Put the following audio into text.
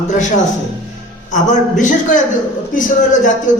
মাদ্রাসা আছে। আবার বিশেষ করে পিছনে হলো জাতীয়।